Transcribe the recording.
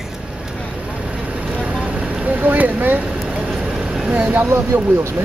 Man, go ahead, man. Man, I love your wheels, man.